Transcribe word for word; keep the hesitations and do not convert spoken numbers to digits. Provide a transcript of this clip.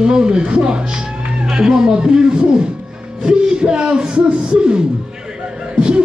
Lonely crotch around my beautiful Fidel Sassou.